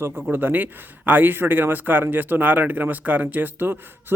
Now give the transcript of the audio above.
సోకకూడదని ఆ ఈశ్వరుడికి నమస్కారం చేస్తూ, నారాయణుడికి నమస్కారం చేస్తూ.